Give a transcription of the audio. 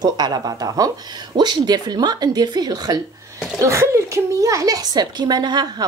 على بعضهم. واش ندير في الماء؟ ندير فيه الخل. الخل الكمية على حساب، كيما أنا.